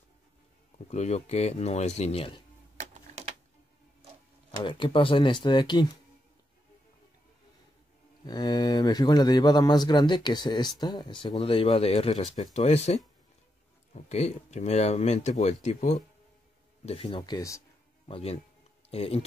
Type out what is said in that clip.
Concluyo que no es lineal. A ver, ¿qué pasa en esta de aquí? Me fijo en la derivada más grande, que es esta, la segunda derivada de R respecto a S. Ok, primeramente por el tipo, defino que es, más bien,